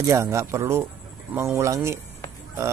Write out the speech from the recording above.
Aja, nggak perlu mengulangi.